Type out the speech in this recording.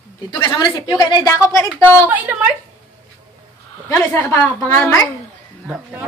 Dito ka sa munisipyo kay dakop ka dito. Ba ila Mark? Gano isa ka pangalan Mark?